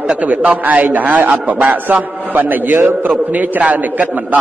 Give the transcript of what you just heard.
ទឹកទៅវាដោះឯងទៅហើយ អត់ពិបាកសោះ ប៉ុន្តែយើងគ្រប់គ្នាច្រើនតែគិតមិនដល់។